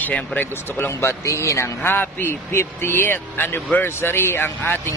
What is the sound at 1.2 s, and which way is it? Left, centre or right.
Speech, left.